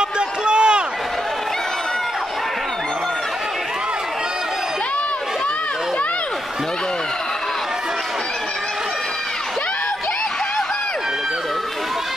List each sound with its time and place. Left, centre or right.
0.5 s run: right